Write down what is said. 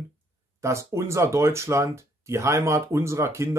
Dass unser Deutschland, die Heimat unserer Kinder.